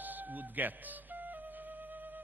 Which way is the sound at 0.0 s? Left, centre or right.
Right.